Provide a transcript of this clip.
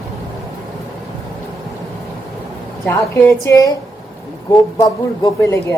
চা খেয়েছে, গোপবাবুর গোপে লেগে।